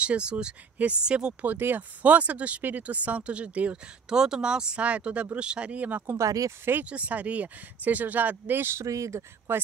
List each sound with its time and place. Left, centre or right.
0.0 s speech: centre
1.4 s speech: right
6.1 s speech: right
6.6 s speech: right
6.9 s speech: right
8.8 s speech: right
9.5 s speech: right